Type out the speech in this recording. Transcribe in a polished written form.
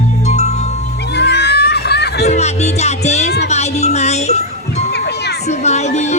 สวัสดีจ้ะเจ๊สบายดีไหม สบายดี